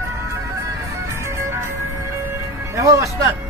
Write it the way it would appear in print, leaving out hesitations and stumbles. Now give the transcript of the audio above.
Defol başımdan.